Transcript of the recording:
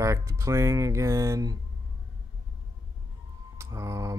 Back to playing again.